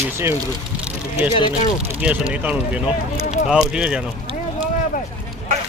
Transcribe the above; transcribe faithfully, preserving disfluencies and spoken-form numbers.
છે મિત્રો. અગિયારસો ને અગિયારસો ને એકાણું રૂપિયાનો ભાવ થયો છે આનો.